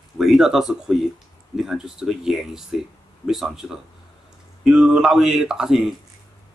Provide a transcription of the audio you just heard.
味道倒是可以，你看就是这个颜色没上去头。有哪位大人？